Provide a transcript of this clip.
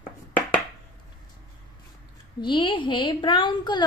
ये है brown colour.